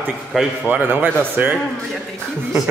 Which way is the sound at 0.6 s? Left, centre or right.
Right.